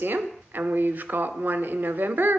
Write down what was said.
And we've got one in November.